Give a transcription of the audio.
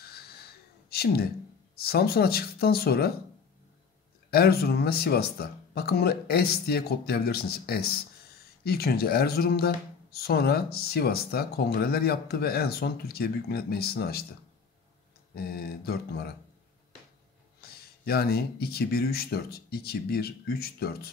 Şimdi Samsun'a çıktıktan sonra Erzurum ve Sivas'ta. Bakın bunu S diye kodlayabilirsiniz. S. İlk önce Erzurum'da, sonra Sivas'ta kongreler yaptı ve en son Türkiye Büyük Millet Meclisi'ni açtı. 4 numara. Yani 2, 1, 3, 4. 2, 1, 3, 4.